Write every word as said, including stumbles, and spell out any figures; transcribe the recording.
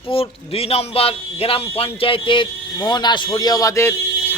পুর দুই নম্বর গ্রাম পঞ্চায়েতের মোহনা সরিয়াবাদের।